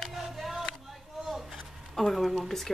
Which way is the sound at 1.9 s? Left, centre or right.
Centre.